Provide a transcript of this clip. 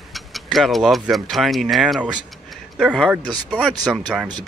Gotta love them tiny nanos. They're hard to spot sometimes.